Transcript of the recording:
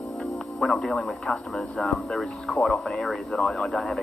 When I'm dealing with customers, there is quite often areas that I don't have